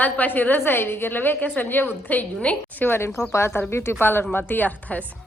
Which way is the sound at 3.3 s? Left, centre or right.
Left.